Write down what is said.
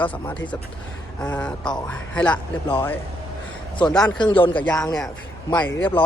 ก็สามารถที่จะ ต่อให้ละเรียบร้อย ส่วนด้านเครื่องยนต์กับยางเนี่ยใหม่เรียบร้อย